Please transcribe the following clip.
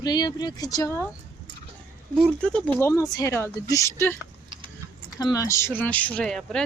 Buraya bırakacağım. Burada da bulamaz herhalde. Düştü. Hemen şunu şuraya bırak.